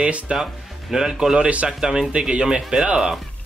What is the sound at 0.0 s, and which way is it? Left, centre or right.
Speech, centre.